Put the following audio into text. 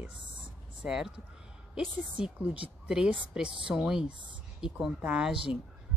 Certo? Esse ciclo de 3 pressões e contagem.